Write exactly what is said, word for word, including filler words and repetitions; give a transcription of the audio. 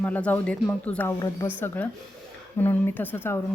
मला जाऊ देत, मग तुझं आवरत बस सगळं, म्हणून मी तसंच आवरून.